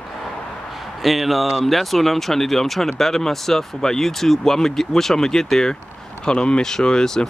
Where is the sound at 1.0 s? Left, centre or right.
Centre.